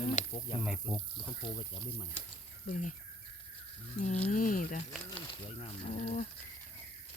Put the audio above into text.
ใบไม้ปก ใบไม้ปก มันต้องโผล่ไปจากใบไม้ เบิ่งนี่ นี่จ้ะ โอ้ย สวยงามมาก โอ้